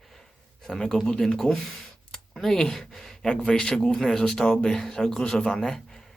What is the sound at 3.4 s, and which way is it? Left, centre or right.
Speech, centre.